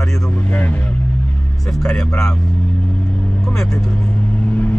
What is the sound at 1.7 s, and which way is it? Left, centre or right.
Speech, centre.